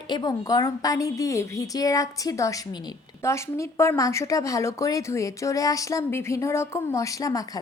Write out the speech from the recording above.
এবং গরম পানি দিয়ে ভিজিয়ে রাখছি 10 মিনিট। 10 মিনিট পর মাংসটা ভালো করে ধুয়ে চলে আসলাম বিভিন্ন রকম মশলা মাখাতে।